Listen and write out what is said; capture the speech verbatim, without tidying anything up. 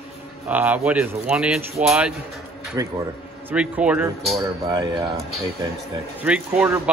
Uh, what is it, one inch wide? Three quarter. Three quarter? Three quarter by uh, eighth inch thick. Three quarter by.